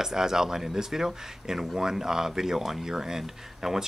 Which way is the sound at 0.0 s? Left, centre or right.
Centre.